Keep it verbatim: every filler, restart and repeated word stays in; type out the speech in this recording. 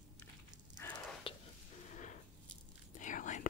At hairline.